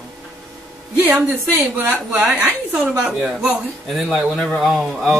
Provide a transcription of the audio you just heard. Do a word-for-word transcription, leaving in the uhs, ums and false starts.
Yeah, I'm just saying, but I, well, I, I ain't talking about Yeah. walking. And then like whenever um I